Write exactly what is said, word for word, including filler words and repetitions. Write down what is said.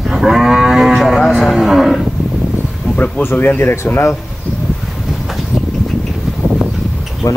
Mucha raza, un prepucio bien direccionado. Bueno.